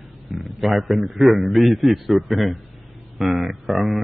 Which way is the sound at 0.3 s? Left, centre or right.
Centre.